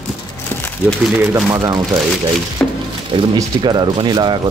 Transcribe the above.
यो feeling एकदम मजा आउँछ है गाइज। एकदम स्टिकरहरू पनि लगाएको।